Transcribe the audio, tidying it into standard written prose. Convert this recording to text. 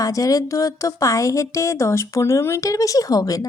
বাজারের দূরত্ব পায়ে হেঁটে 10-15 মিনিটের বেশি হবে না।